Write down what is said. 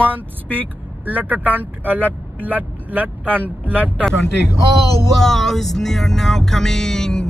Want speak Latan. Oh wow, he's near now coming.